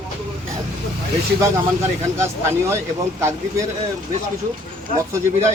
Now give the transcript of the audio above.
বেশিরভাগ আমানকার এখানকার স্থানীয় এবং কাকদ্বীপের বেশ কিছু মৎস্যজীবীরা।